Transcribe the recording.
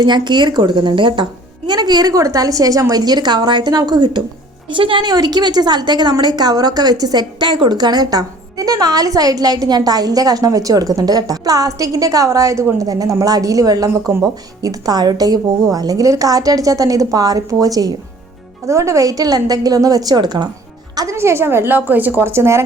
ഞാൻ കീറി കൊടുക്കുന്നുണ്ട് കേട്ടോ. ഇങ്ങനെ കീറി കൊടുത്താൽ ശേഷം വലിയൊരു കവറായിട്ട് നമുക്ക് കിട്ടും. പക്ഷേ ഞാൻ ഒരുക്കി വെച്ച സ്ഥലത്തേക്ക് നമ്മുടെ ഈ കവറൊക്കെ വെച്ച് സെറ്റായി കൊടുക്കുകയാണ് കേട്ടോ. ഇതിന്റെ നാല് സൈഡിലായിട്ട് ഞാൻ ടൈലിന്റെ കഷ്ണം വെച്ച് കൊടുക്കുന്നുണ്ട് കേട്ടോ. പ്ലാസ്റ്റിക്കിന്റെ കവറായത് കൊണ്ട് തന്നെ നമ്മൾ അടിയിൽ വെള്ളം വെക്കുമ്പോൾ ഇത് താഴോട്ടേക്ക് പോകുക, അല്ലെങ്കിൽ ഒരു കാറ്റടിച്ചാൽ തന്നെ ഇത് പാറിപ്പോവുക ചെയ്യും. അതുകൊണ്ട് വെയിറ്റുള്ള എന്തെങ്കിലും ഒന്ന് വെച്ച് കൊടുക്കണം. അതിനുശേഷം വെള്ളമൊക്കെ ഒഴിച്ച് കുറച്ച് നേരം.